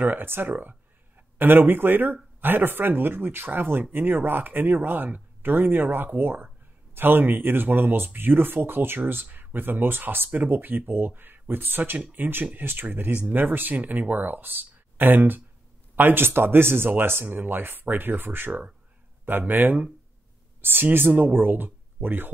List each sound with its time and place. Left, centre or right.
0.0 s speech: right